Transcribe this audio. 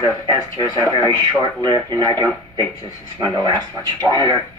Of esters are very short-lived, and I don't think this is going to last much longer.